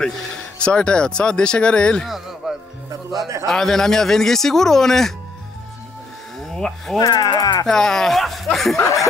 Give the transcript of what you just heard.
Sorte, Elton. Só deixa agora ele. Não, vai. Tá do lado errado. Ah, velho, na minha vez ninguém segurou, né? Boa! Ah.